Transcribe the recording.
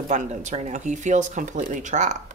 Abundance right now. He feels completely trapped.